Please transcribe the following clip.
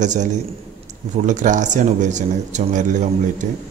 വെച്ചാൽ ഫുള്ള് ക്രാസിയാണ് ഉപയോഗിച്ചത് ചുമരിൽ കംപ്ലീറ്റ്.